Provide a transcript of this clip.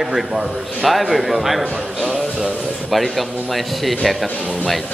Hybrid barbers. Hybrid barber. Hybrid barbers. そうそうそう。バリカンもうまいし、ヘアカットもうまい。